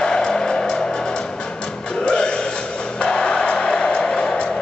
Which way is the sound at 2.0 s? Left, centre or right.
Centre.